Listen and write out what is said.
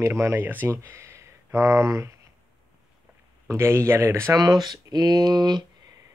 Mi hermana y así. De ahí ya regresamos y.